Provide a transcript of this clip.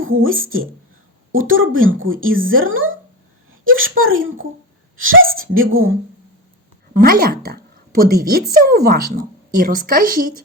Гості у торбинку із зерном і в шпаринку. Шесть бігом. Малята, подивіться уважно і розкажіть.